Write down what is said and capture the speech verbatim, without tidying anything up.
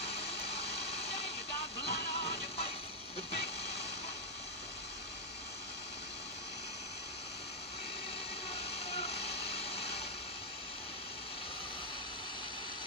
You got blood on your face. Big.